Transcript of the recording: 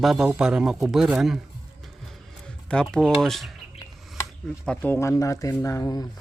Babaw para makuberan. Tapos patungan natin ng